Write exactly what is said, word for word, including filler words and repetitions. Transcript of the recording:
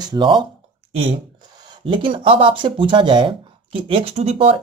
log a। लेकिन अब आपसे पूछा जाए कि x to the power।